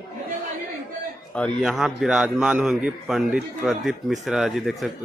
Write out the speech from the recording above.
और यहाँ विराजमान होंगे पंडित प्रदीप मिश्रा जी, देख सकते।